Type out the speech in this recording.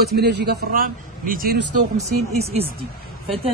8 جيجا في ال RAM، 256 SSD. فانت.